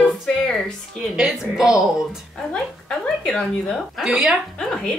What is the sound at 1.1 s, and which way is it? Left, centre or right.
Speech, centre.